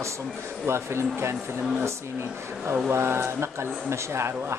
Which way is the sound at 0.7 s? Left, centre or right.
Right.